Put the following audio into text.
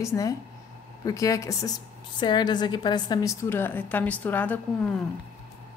Né? Porque essas cerdas aqui parece que tá misturada com.